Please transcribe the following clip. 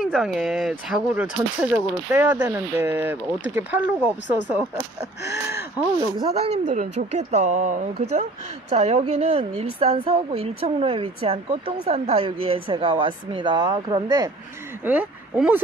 장에 자구를 전체적으로 떼야 되는데 어떻게 판로가 없어서. 아우, 여기 사장님들은 좋겠다. 그죠? 자, 여기는 일산 서구 일청로에 위치한 꽃동산 다육이에 제가 왔습니다. 그런데, 예? 어머.